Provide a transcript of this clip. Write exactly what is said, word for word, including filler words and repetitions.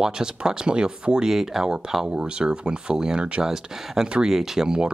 Watch has approximately a forty-eight hour power reserve when fully energized and three A T M water.